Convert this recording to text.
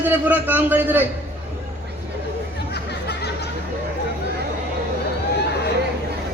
रे, पूरा काम करी रे।